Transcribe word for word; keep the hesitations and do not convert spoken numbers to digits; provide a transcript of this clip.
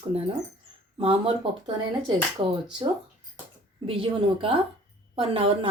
కున్నాను. మామూలు పప్పుతోనైనా చేసుకోవచ్చు. బియ్యం నూక వన్ అవర్.